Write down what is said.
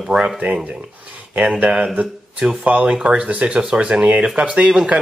Abrupt ending. And the two following cards, the Six of Swords and the Eight of Cups, they even kind